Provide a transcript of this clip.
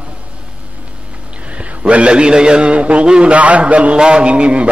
والذين ينقضون عهد الله من.